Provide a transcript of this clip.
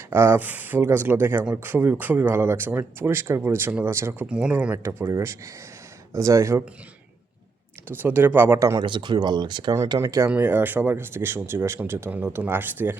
ফুল গাছগুলো দেখে আমার খুবই খুবই ভালো লাগছে। অনেক পরিষ্কার পরিচ্ছন্ন, তাছাড়া খুব মনোরম একটা পরিবেশ। যাই হোক, তো সৌদি আরব আবারটা আমার কাছে খুবই ভালো লাগছে, কারণ এটা নাকি আমি সবার কাছ থেকে শুনছি, বেশ যেহেতু আমি নতুন আসছি।